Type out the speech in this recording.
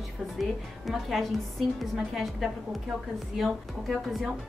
De fazer, uma maquiagem simples, maquiagem que dá pra qualquer ocasião.